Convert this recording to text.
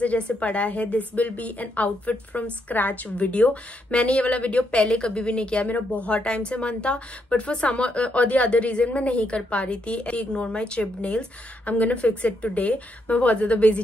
जैसे पड़ा है, this will be an outfit from scratch video. मैंने ये वाला वीडियो पहले कभी भी नहीं किया, मेरा बहुत टाइम से मन था, but for some or the other reason मैं नहीं कर पा रही थी। Ignore my chipped nails, I am gonna fix it today. मैं बहुत ज़्यादा बिजी।